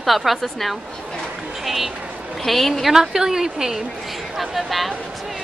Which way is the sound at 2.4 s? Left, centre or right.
Centre.